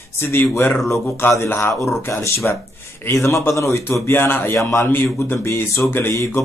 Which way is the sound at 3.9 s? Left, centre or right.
Left.